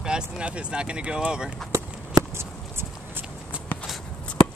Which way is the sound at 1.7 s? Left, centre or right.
Right.